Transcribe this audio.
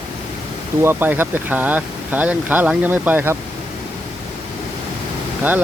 ตัวไปครับแต่ขาหลังยังไม่ไปครับ ขา